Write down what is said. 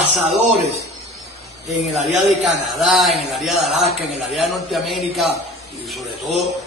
Cazadores en el área de Canadá, en el área de Alaska, en el área de Norteamérica y sobre todo.